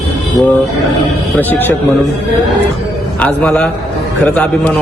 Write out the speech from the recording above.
व प्रशिक्षक म्हणून आज मला खरंच अभिमान.